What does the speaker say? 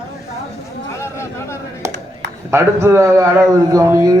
அடுத்ததாக ஆடவிருக்கும் அணிகள்.